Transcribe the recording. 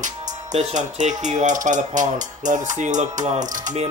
Bitch, I'm taking you out by the pond. Love to see you look blonde. Me and